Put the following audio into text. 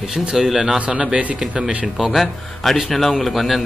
so இதில் நான் சொன்ன பேசிக் இன்ஃபர்மேஷன் போக அடிஷ்னலாக உங்களுக்கு வந்து அந்த